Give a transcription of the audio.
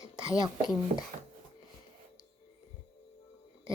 다이아 곡괭이입니다.